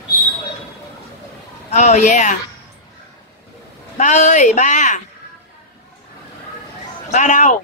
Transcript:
Oh yeah. Ba ơi, ba. Ba đâu?